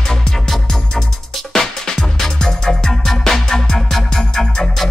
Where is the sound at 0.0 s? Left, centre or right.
Centre.